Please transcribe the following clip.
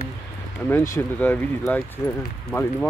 I mentioned that I really liked Malinois.